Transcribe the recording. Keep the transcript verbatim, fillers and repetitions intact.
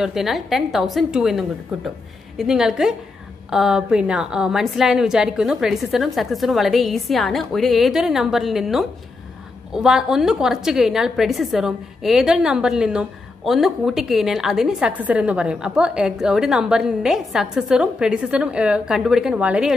ചേർത്ത് ten thousand two എന്നും കിട്ടും. ഇത് നിങ്ങൾക്ക് പിന്നെ മനസ്സിലായെന്ന് വിചാരിക്കുന്നു. പ്രെഡിസസറും സക്സസറും വളരെ ഈസിയാണ്. ഒരു ഏതൊരു നമ്പറിൽ നിന്നും ഒന്ന് കുറച്ച് കഴിഞ്ഞാൽ പ്രെഡിസസറും ഏതൊരു നമ്പറിൽ നിന്നും ഒന്ന് കൂട്ടിക്കഴിഞ്ഞാൽ അതിന് സക്സസർ എന്ന് പറയും. അപ്പോൾ ഒരു നമ്പറിന്റെ സക്സസറും പ്രെഡിസസറും കണ്ടുപിടിക്കാൻ വളരെ.